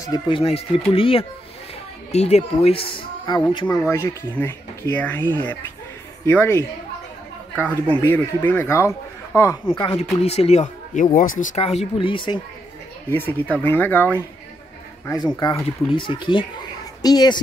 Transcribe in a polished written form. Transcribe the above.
Depois na Estripulia. E depois a última loja aqui, né? Que é a Ri Happy. E olha aí, carro de bombeiro aqui, bem legal. Ó, um carro de polícia ali, ó. Eu gosto dos carros de polícia, hein? Esse aqui tá bem legal, hein? Mais um carro de polícia aqui. E esse